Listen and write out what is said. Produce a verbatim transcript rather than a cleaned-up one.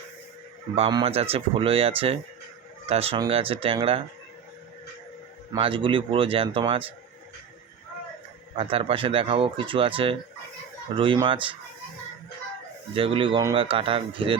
বাম মাছ আছে, ফলই আছে, তার সঙ্গে আছে ট্যাংরা। মাছগুলি পুরো জ্যান্ত মাছ। আর তার পাশে দেখাবো কিছু আছে রুই মাছ, যেগুলি গঙ্গা কাটা ঘিরে।